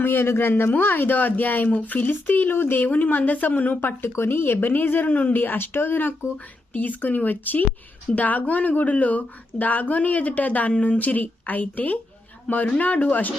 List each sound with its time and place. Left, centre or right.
0.0 s a man's voice: left
6.7 s speech: left